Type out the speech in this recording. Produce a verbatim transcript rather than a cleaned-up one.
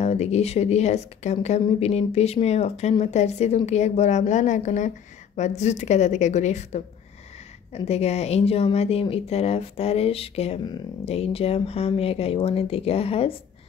دیگه شدی هست که کم کم می‌بینین پیش می. واقعا ما ترسیدم که یک بار حمله نکنه و زود که دیگه گریختم. دیگه اینجا آمدیم این طرف ترش که در اینجا هم، هم یک حیوان دیگه هست.